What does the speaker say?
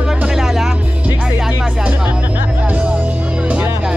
Pakilala? Chicks, Si Alma, si Alma. Si Alma.